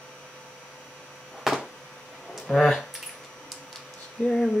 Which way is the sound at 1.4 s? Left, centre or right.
Centre.